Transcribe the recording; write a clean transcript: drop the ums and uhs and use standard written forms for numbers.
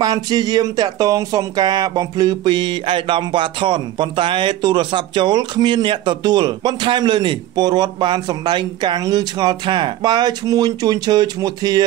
បានព្យាយាមតាក់ទងសុំការបំភ្លឺពីឯកឧត្តមវ៉ាថន ប៉ុន្តែទូរស័ព្ទចូលគ្មានអ្នកទទួល។ បន្ថែមលើនេះ ពលរដ្ឋបានសម្ដែងការងឿងឆ្ងល់ថា បើឈ្មួញជួញឈើឈ្មោះធា